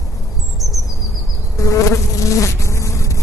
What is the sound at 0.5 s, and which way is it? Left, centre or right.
Bird vocalization, left.